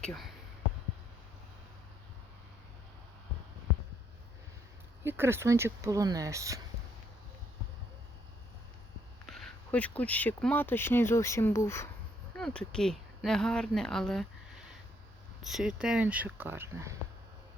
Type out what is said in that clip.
І красунчик полонез. Хоч кущик маточний зовсім був, ну такий негарний, але цвіте він шикарно.